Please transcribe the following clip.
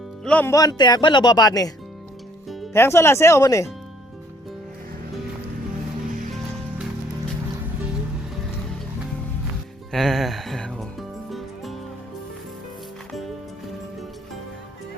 ล่มบอนแตกเบิดระบาดนี่ แผงโซลาร์เซลล์บ่นี่ ครับผม